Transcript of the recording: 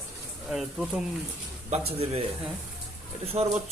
প্রথম বাচ্চা দেবে। হ্যাঁ। এটা সর্বোচ্চ।